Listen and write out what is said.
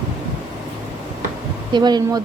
এবার এর মধ্যে।